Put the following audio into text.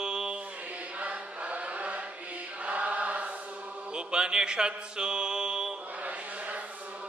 उपनिषत्सु।